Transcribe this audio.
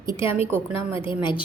इथे आम्ही कोकणामध्ये मॅजिक.